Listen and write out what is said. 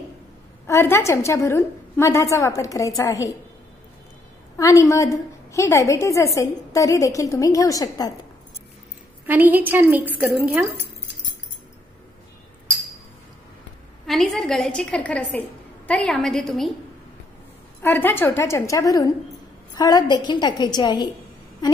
अर्धा चमचा भरून मधाचा वापर करायचा आहे. आणि मध हे डायबिटीज असेल तरी देखील तुम्ही घेऊ शकतात. आणि हे छान मिक्स करून घ्या. आणि जर गळ्याची खरखर असेल तर यामध्ये तुम्ही अर्धा छोटा चमचा भरून हळद देखील टाकायची आहे. आणि